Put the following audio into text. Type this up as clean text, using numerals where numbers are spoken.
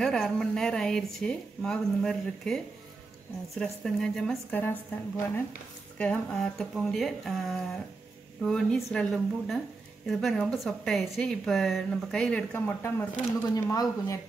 ஒரு அரை மணி நேரம் ஆயிடுச்சு. மாவு இந்த மாதிரி இருக்குது. Sudah setengah jam sekarang start buat. Sekarang tepung dia dough ni sudah lembut dah. இது பாருங்க, ரொம்ப சாஃப்ட் ஆயிடுச்சு. இப்போ நம்ம கையில் எடுக்க மொட்டாமல் இருக்கும். இன்னும் கொஞ்சம் மாவு கொஞ்சம்.